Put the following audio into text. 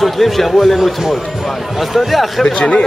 שוטרים שירו עלינו אתמול. אז אתה יודע, החבר'ה בג'נין.